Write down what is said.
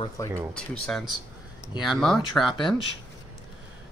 Worth like 2 cents. Yanma, Trapinch.